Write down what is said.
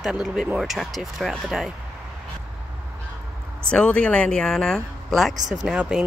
That a little bit more attractive throughout the day. So all the Alandiana blacks have now been